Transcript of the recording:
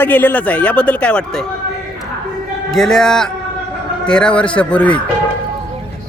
गेलेलाच आहे, याबद्दल काय वाटतंय? गेल्या 13 वर्षापूर्वी.